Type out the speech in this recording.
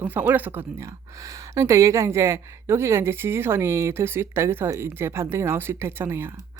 영상 올렸었거든요. 그러니까 얘가 이제 여기가 이제 지지선이 될 수 있다. 여기서 이제 반등이 나올 수 있다 했잖아요.